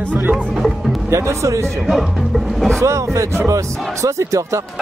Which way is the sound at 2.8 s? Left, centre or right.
Right.